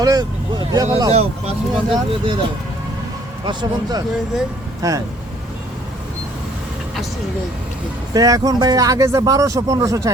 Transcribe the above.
দিয়ে ফেলাও। 550 দিয়ে দাও। 550। হ্যাঁ, তো এখন ভাই আগে যে 1200 1500।